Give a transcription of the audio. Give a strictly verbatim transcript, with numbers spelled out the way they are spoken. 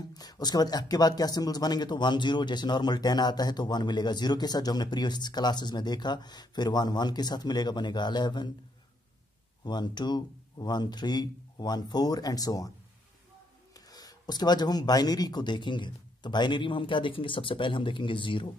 उसके बाद एफ के बाद क्या सिंबल्स बनेंगे तो वन जीरो, जैसे नॉर्मल टेन आता है तो वन मिलेगा जीरो के साथ, जो हमने प्रीवियस क्लासेस में देखा। फिर वन वन के साथ मिलेगा, बनेगा eleven, one two, one three, one four and so on. उसके बाद जब हम बाइनरी को देखेंगे तो बाइनरी में हम क्या देखेंगे, सबसे पहले हम देखेंगे जीरो।